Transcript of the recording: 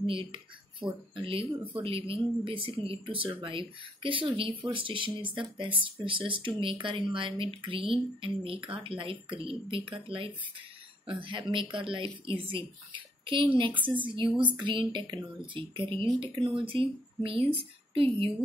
Need for living, basic need to survive. Okay, so reforestation is the best process to make our environment green and make our life green, make our life easy. Okay, next is use green technology. Green technology means to use